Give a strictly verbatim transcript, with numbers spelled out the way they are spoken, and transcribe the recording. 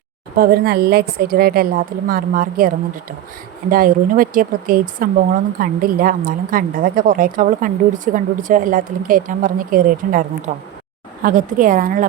അപ്പോൾ അവർ നല്ല എക്സൈറ്റഡ് ആയിട്ട് എല്ലാത്തിലും മാറി മാറി കയറുന്നുണ്ട് കേട്ടോ. എന്റെ ഐറൂന് പറ്റിയ പ്രത്യേകിച്ച് സംഭവങ്ങളൊന്നും കണ്ടില്ല. എന്നാലും കണ്ടതൊക്കെ കുറേയൊക്കെ അവൾ കണ്ടുപിടിച്ച് കണ്ടുപിടിച്ച് എല്ലാത്തിലും കയറ്റാൻ പറഞ്ഞ് കയറിയിട്ടുണ്ടായിരുന്നു കേട്ടോ. അകത്ത് കയറാനുള്ള.